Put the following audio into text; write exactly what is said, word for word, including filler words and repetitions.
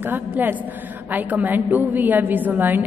Plus I command to we have Visualign.